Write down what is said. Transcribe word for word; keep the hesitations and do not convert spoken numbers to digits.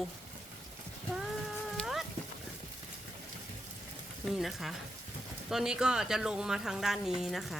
ป๊าด นี่นะคะ ตอนนี้ก็จะลงมาทางด้านนี้นะคะ